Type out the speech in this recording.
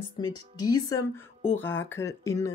Mit diesem Orakel in